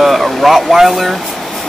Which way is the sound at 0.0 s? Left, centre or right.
Centre.